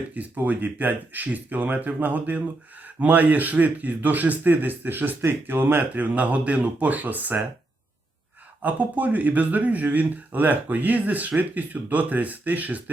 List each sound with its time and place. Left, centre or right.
0.1 s speech: right
8.6 s speech: right